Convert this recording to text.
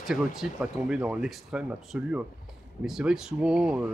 Stéréotype, pas tomber dans l'extrême absolu. Mais c'est vrai que souvent,